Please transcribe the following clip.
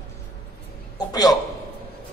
ઉપયોગ.